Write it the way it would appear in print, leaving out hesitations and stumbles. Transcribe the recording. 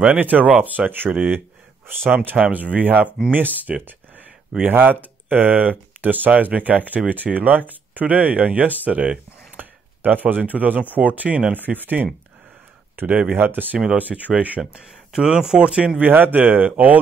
When it erupts, actually, sometimes we have missed it. We had the seismic activity like today and yesterday. That was in 2014 and 15. Today we had the similar situation. 2014, we had all